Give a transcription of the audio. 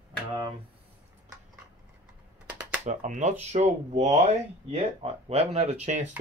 So I'm not sure why yet. We haven't had a chance to